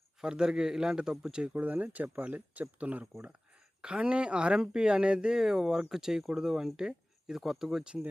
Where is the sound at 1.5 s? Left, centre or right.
Right; by 8.0 s centre.